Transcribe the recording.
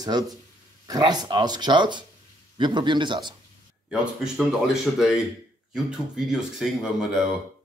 Es hat krass ausgeschaut. Wir probieren das aus. Ihr habt bestimmt alle schon die YouTube-Videos gesehen, wenn man da